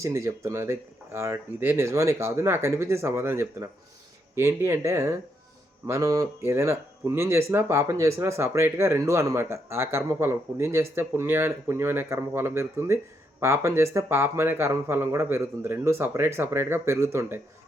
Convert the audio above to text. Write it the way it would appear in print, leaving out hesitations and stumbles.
చెప్తున్నా. అదే ఇదే నిజమని కాదు, నాకు అనిపించిన సమాధానం చెప్తున్నా. ఏంటి అంటే, మనం ఏదైనా పుణ్యం చేసినా పాపం చేసినా సపరేట్గా రెండు అనమాట. ఆ కర్మఫలం పుణ్యం చేస్తే పుణ్యం అనే కర్మఫలం పెరుగుతుంది, పాపం చేస్తే పాపం అనే కర్మఫలం కూడా పెరుగుతుంది. రెండు సపరేట్ సపరేట్గా పెరుగుతుంటాయి.